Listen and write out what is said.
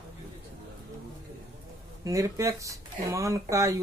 निरपेक्ष मान का।